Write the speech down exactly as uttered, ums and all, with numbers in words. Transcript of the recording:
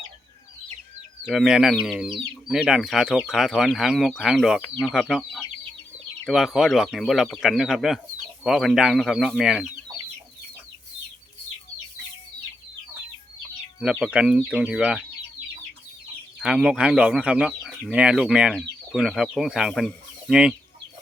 แต่ว่าแม่นั่นนี่ในด้านขาทกขาถอนหางมกหางดอกเนาะครับเนาะ แต่ว่าขอดอกนี่บ่รับประกันนะครับเด้อขอเพิ่นดังเนาะครับเนาะแม่นั่น รับประกันตรงที่ว่า หางมกหางดอกเนาะครับเนาะแม่ลูกแม่นั่นพุ่นนะครับโครงสร้างเพิ่นใหญ่